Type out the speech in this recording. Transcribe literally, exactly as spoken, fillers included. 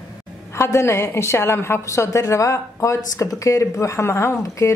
Haddana insha Allah maxaa kusoo dari rabaa oatska. Bakeeri buuxa ma aha, bakeeri.